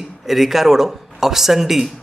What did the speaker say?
Ricardo, option D.